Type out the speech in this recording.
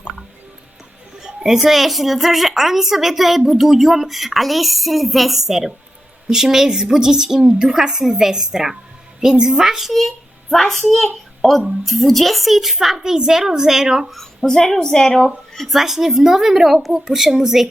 Co jeszcze? Dlatego, że oni sobie tutaj budują, ale jest Sylwester. Musimy wzbudzić im ducha Sylwestra. Więc właśnie o 24:00, o 00, właśnie w nowym roku puszczę muzykę.